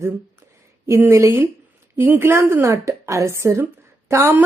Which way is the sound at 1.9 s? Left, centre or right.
Right.